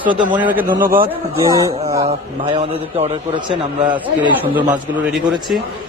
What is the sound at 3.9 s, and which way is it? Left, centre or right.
A man's voice, centre.